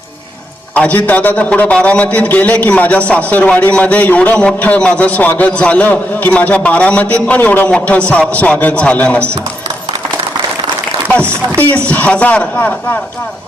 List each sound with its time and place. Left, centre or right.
0.8 s a man's voice: centre
11.9 s a man's voice: centre